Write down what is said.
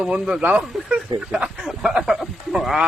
বন্ধু, যাও।